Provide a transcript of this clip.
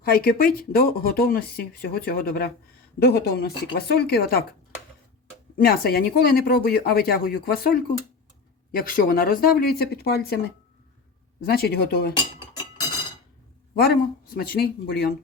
Хай кипить до готовності всього цього добра. До готовності квасольки. Отак. М'ясо я ніколи не пробую, а витягую квасольку. Якщо вона роздавлюється під пальцями, значить, готове. Варимо смачний бульйон.